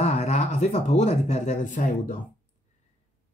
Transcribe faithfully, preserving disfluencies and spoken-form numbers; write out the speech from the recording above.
Aveva paura di perdere il feudo.